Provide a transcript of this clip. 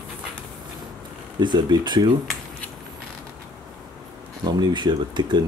This is a Baytril. Normally we should have a thicker